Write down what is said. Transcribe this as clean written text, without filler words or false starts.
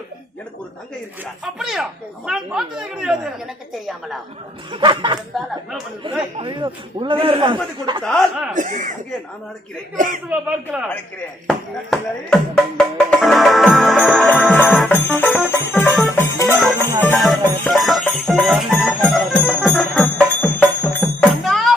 எனக்கு ஒரு தங்கை இருக்கிறார். அப்படியா? நான் பார்த்ததே கிடையாது. எனக்கு தெரியாமலா? அனுமதி கொடுத்தால் தங்கையை நான் அழைக்கிறேன். பார்க்கலாம். அழைக்கிறேன்.